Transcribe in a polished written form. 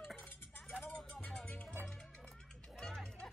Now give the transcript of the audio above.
Ya lo botó.